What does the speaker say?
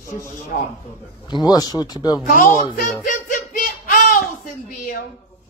Вот что у тебя в голове.